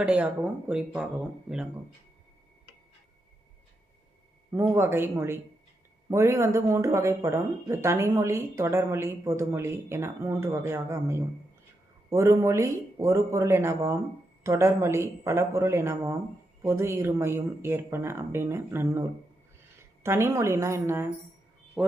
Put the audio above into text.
அடிப்படையாகவும் குறிப்பாகவும் விளங்கும். மூவகை மொழி. மொழி மூன்று வகைப்படும். இது தனிமொழி, தொடர்மொழி, பொதுமொழி என மூன்று வகையாக அமையும். ஒரு மொழி ஒரு பொருள் எனவாம், தொடர்மொழி பல பொருள் எனவாம், பொது இருமையும் ஏற்பன அப்படின்னு நன்னூல். தனிமொழினா என்ன? ஒரு